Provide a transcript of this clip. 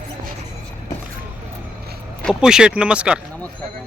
पप्पू शेठ, नमस्कार. नमस्कार.